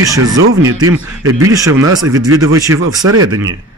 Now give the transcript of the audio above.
Більше зовні, тим більше в нас відвідувачів всередині.